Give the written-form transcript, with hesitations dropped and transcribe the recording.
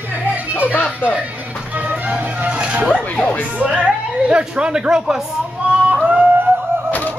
Where are we going? They're trying to grope us.